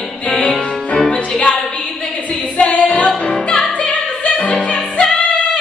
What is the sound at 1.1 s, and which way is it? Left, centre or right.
Music, left.